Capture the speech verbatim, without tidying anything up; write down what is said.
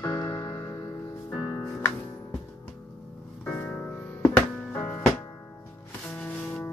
(no speech)